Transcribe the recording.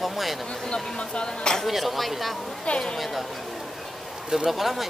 Somai namanya. Nggak punya masalah. Lampunya dong, lampunya. Tahu. Oh, somai tahu. Udah berapa lama?